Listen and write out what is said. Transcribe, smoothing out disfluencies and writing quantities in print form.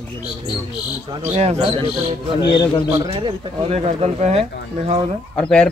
ये है सर, ये गर्दन और ये गर्दन पे है, दिखाओ उधर। और पैर।